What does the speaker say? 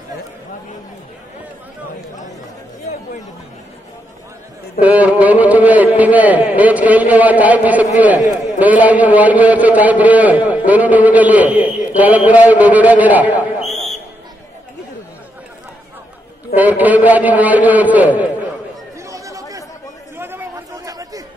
और दोनों टीमें मैच खेल के बाद चाय पी सकती है। महिला जी वार्ड की ओर से चाय फ्री है दोनों टीमों के लिए, जालमपुरा और डोडोड़ा खेड़ा और खेमराज जी वार्ड की ओर से।